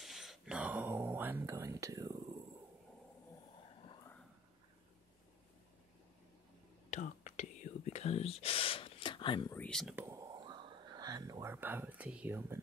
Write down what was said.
No, I'm going to talk to you because I'm reasonable and we're both human.